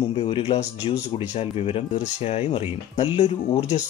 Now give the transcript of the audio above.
മുമ്പേ ഒരു glass juice കുടിച്ചാൽ വിവരം തീർച്ചയായും അറിയും. നല്ലൊരു ഊർജ്ജ.